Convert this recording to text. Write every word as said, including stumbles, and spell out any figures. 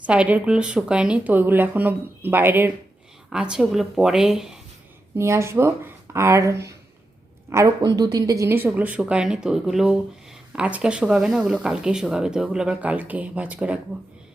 সাইডেরগুলো শুকায়নি, তো ওইগুলো এখনও বাইরের আছে, ওগুলো পরে নিয়ে আসবো। আর আরও দু তিনটে জিনিস ওগুলো শুকায়নি, তো ওইগুলো আজকে আর শুকাবে না, ওগুলো কালকেই শুকাবে, তো ওগুলো আবার কালকে ভাঁজ করে রাখবো।